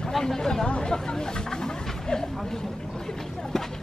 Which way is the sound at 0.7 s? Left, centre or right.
Centre.